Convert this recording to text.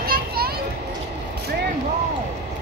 Fan ball.